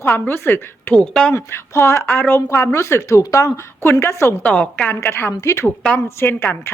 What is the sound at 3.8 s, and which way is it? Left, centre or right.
Speech, left.